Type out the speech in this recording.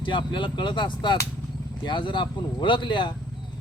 आपल्याला कळत असतात, त्या जर आपण ओळखल्या.